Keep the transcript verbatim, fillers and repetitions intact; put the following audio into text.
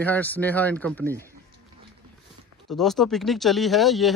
Sneha and company. तो दोस्तों picnic चली है ये।